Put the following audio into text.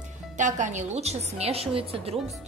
Так они лучше смешиваются друг с